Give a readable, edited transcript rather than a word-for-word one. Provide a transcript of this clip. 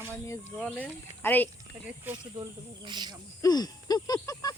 আমার মেয়ে জলে আরে তাকে কচু ডলতে পারবে না।